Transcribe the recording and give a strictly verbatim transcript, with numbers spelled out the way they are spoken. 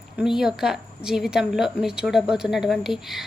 మీ యొక్క జీవితంలో మీరు చూడబోతున్నటువంటి.